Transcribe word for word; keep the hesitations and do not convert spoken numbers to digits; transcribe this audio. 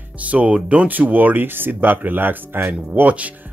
So don't you worry, sit back, relax, and watch.